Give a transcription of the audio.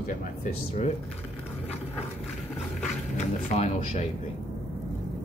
Get my fist through it. And the final shaping.